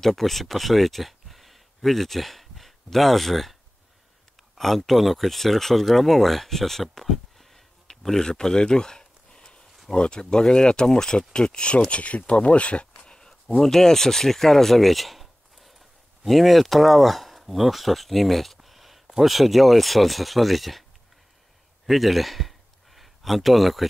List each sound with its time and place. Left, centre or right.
0.0 s speech: centre
4.6 s speech: centre
8.2 s a sound: left
9.9 s speech: left
11.9 s speech: left
13.6 s speech: centre
14.8 s a sound: centre
16.3 s speech: centre
21.8 s a sound: centre